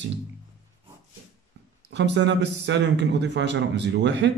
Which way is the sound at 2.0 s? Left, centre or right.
Right.